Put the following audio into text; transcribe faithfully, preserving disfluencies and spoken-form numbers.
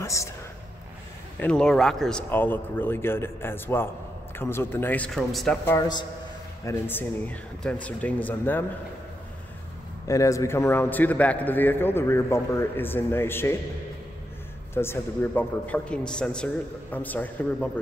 And lower rockers all look really good as well. Comes with the nice chrome step bars. I didn't see any dents or dings on them. And as we come around to the back of the vehicle, the rear bumper is in nice shape. It does have the rear bumper parking sensor, I'm sorry, the rear bumper